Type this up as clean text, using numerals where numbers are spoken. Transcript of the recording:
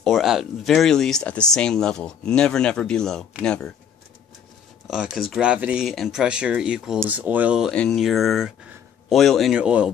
Or at very least at the same level. Never, never below. Never. Because gravity and pressure equals oil in your oil in your oil.